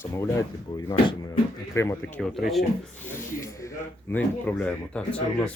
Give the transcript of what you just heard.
Замовляйте, бо інакше ми окремо такі от речі не відправляємо. Так, це у нас.